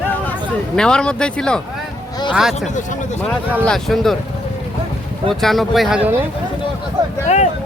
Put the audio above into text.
নেওয়ার মধ্যেই ছিল। আচ্ছা, মাশাআল্লাহ, সুন্দর। 95,000-এ।